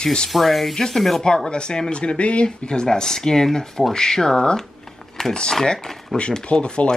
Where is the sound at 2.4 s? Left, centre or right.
Left.